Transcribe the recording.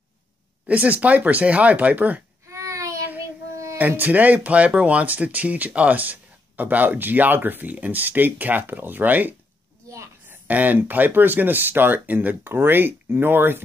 This is Piper. Say hi, Piper. Hi, everyone. And today, Piper wants to teach us about geography and state capitals, right? Yes. And Piper is going to start in the great North.